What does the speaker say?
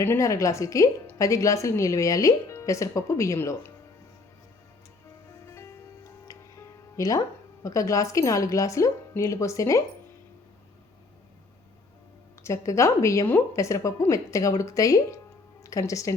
2.5 గ్లాసులకి 10 గ్లాసులు నీళ్ళు వేయాలి పెసరపప్పు బియ్యంలో. ఇలా ఒక గ్లాస్కి 4 గ్లాసులు నీళ్ళు పోస్తేనే చక్కగా బియ్యము పెసరపప్పు మెత్తగా ఉడుకుతాయి. కన్సిస్టెన్సీ.